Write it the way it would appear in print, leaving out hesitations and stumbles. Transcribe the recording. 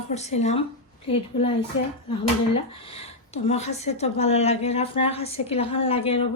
করছিলাম, প্লেটগুলা আইছে আলহামদুলিল্লাহ। তো আমার কাছে তো ভালা লাগে, আপনার কাছে কিলাখান লাগে?